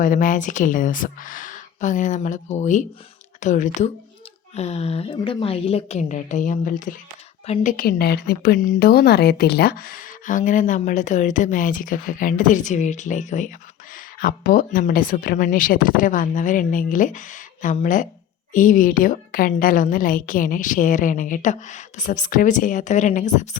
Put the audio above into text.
പോയത്, മാജിക്കുള്ള ദിവസം. അപ്പോൾ അങ്ങനെ നമ്മൾ പോയി തൊഴുതു. ഇവിടെ മയിലൊക്കെ ഉണ്ട് കേട്ടോ ഈ അമ്പലത്തിൽ. പണ്ടൊക്കെ ഉണ്ടായിരുന്നു, ഇപ്പോൾ ഉണ്ടോയെന്നറിയത്തില്ല. അങ്ങനെ നമ്മൾ തൊഴുത് മാജിക്കൊക്കെ കണ്ട് തിരിച്ച് വീട്ടിലേക്ക് പോയി. അപ്പോൾ നമ്മുടെ സുബ്രഹ്മണ്യ ക്ഷേത്രത്തിൽ വന്നവരുണ്ടെങ്കിൽ നമ്മൾ ഈ വീഡിയോ കണ്ടാലൊന്ന് ലൈക്ക് ചെയ്യണേ, ഷെയർ ചെയ്യണം കേട്ടോ. അപ്പോൾ സബ്സ്ക്രൈബ് ചെയ്യാത്തവരുണ്ടെങ്കിൽ സബ്സ്ക്രൈബ്.